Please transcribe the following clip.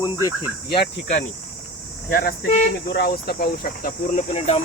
देखील या ठिकाणी ह्या रस्त्याची तुम्ही दुरावस्था पाहू शकता, पूर्णपणे डांब.